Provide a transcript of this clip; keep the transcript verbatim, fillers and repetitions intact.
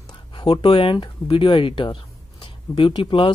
Photo and video editor, beauty plus.